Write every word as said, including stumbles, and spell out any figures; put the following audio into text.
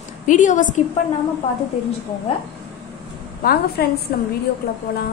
வீடியோவை ஸ்கிப் பண்ணாமல் பார்த்து தெரிஞ்சுக்கோங்க. வாங்க ஃப்ரெண்ட்ஸ், நம்ம வீடியோக்குள்ளே போகலாம்.